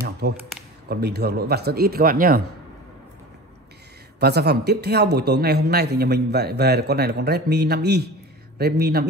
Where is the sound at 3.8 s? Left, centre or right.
Right.